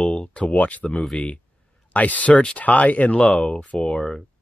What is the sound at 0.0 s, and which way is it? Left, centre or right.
Speech, left.